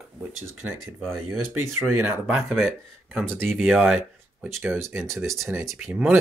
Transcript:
which is connected via USB 3, and out the back of it comes a DVI, which goes into this 1080p monitor.